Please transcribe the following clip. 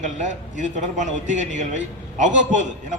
இது தொடர்பான ஒத்திகை நிகழ்வை அவ்வப்போது, ஏன்னா.